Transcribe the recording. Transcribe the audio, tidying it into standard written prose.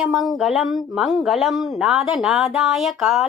மங்களம் மங்களம் நாதநாதாய கால.